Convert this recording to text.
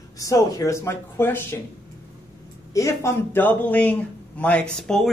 So here's my question. If I'm doubling my exposure